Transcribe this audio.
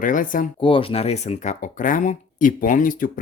Кожна рисинка окремо і повністю.